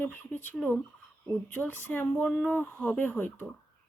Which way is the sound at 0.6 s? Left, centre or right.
Centre.